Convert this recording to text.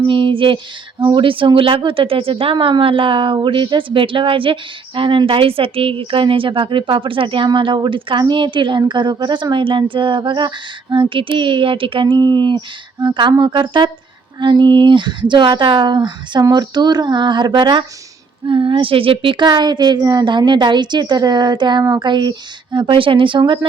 आम्ही जे उडीद सोंगू लागू तर त्याचे दाम आम्हाला उडीदच भेटलं पाहिजे, कारण डाळीसाठी, कण्याच्या भाकरी पापडसाठी आम्हाला उडीद कामी येतील. आणि खरोखरच महिलांचं बघा किती या ठिकाणी कामं करतात. आणि जो आता समोर तूर, हरभरा असे जे पिकं आहे ते धान्य डाळीचे, तर त्या काही पैशाने सोंगत नाही.